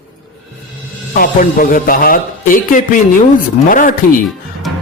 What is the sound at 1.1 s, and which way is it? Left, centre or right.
Speech, left.